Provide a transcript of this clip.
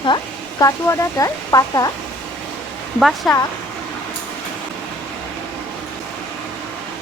কাটোয়া ডাঁটার পাতা বা শাক।